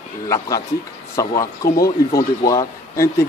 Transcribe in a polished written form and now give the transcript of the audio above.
La pratique, savoir comment ils vont devoir intégrer.